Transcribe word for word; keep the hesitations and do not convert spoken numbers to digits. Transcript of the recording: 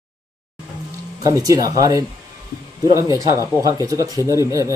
Khami chinah khanin tura kan ngaihthlak ah pawh khan kei chu ka thin a rim em em.